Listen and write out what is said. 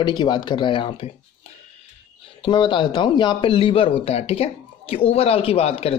की बात कर रहा है यहाँ पे, तो मैं बता देता हूँ, यहाँ पे लीवर होता है, ठीक है, कि ओवरऑल की बात करें।